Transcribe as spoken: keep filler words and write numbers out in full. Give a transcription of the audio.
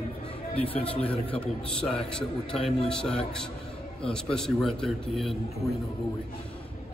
Defensively had a couple of sacks that were timely sacks, uh, especially right there at the end, where, you know, where we.